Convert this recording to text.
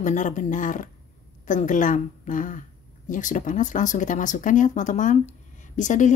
benar-benar tenggelam. Nah, minyak sudah panas, langsung kita masukkan ya teman-teman. Bisa dilihat.